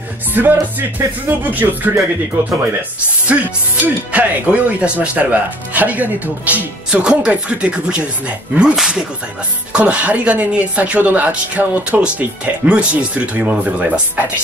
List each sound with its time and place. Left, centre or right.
0.3 s speech: right
3.3 s speech: right
6.9 s speech: centre